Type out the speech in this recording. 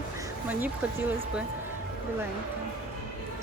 Мені б хотілося б біленьке.